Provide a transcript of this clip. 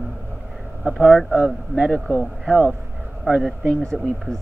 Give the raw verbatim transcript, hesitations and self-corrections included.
A part of medical health are the things that we possess.